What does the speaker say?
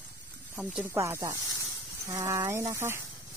ทำจนกว่าจะหายนะคะ